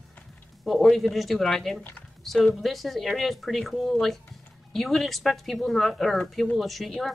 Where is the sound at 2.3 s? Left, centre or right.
Centre.